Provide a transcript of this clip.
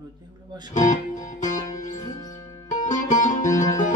Dewla başa.